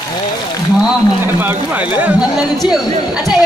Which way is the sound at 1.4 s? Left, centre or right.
Right.